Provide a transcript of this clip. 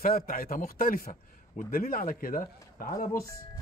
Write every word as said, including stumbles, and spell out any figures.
بتاعتها مختلفة. والدليل على كده تعالى بص.